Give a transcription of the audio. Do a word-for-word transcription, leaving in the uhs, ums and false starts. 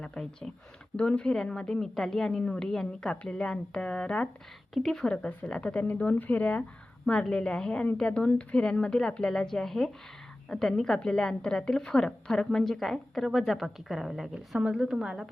पाहिजे. दोन फेऱ्यांमध्ये मिताली आणि नुरी यांनी कापलेल्या अंतरात किती फरक असेल? आता त्यांनी दोन फेऱ्या मारलेल्या आहे आणि त्या दोन फेऱ्यांमधील आपल्याला जे आहे त्यांनी कापलेल्या अंतरातील फरक, फरक म्हणजे काय, तर वजाबाकी करावी लागेल. समजलं तुम्हाला?